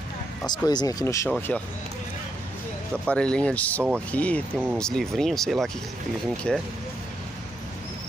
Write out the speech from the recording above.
As coisinhas aqui no chão aqui, ó. Aparelhinha de som aqui, tem uns livrinhos, sei lá que livrinho que é.